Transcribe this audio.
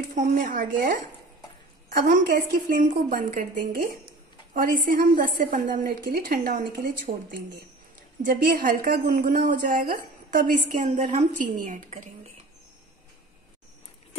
Form में आ गया है। अब हम गैस की फ्लेम को बंद कर देंगे और इसे हम 10 से 15 मिनट के लिए ठंडा होने के लिए छोड़ देंगे। जब ये हल्का गुनगुना हो जाएगा तब इसके अंदर हम चीनी ऐड करेंगे।